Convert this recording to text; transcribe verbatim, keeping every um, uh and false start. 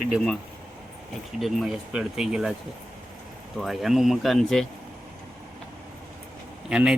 એક્સિડન્ટમાં એક્સિડન્ટમાં expire થઈ ગયેલા છે. તો આ એનું મકાન છે. એને.